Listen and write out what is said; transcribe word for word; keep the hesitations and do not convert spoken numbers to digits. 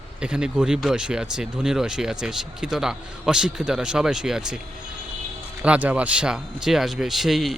এখানে গরিবরাও শুয়ে আছে, ধনীরাও শুয়ে আছে, শিক্ষিতরা অশিক্ষিতরা সবাই শুয়ে আছে। রাজা বাদশাহ যে আসবে সেই।